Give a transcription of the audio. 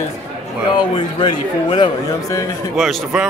We always ready for whatever, you know what I'm saying? Word, Stiverne.